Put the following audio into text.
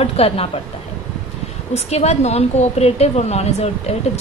करना पड़ता है। उसके बाद नॉन कोऑपरेटिव और नॉन असर्टिव।